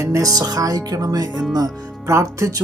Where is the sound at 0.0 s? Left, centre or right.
Right.